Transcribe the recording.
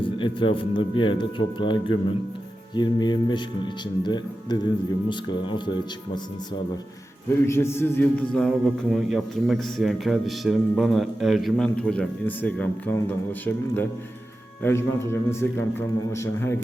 Etrafında bir yerde toprağa gömün. 20-25 gün içinde dediğiniz gibi muskaların ortaya çıkmasını sağlar. Ve ücretsiz yıldızname bakımı yaptırmak isteyen kardeşlerim bana Ercüment Hocam Instagram kanalından ulaşabilirler. Ercüment Hocam Instagram kanalına ulaşan her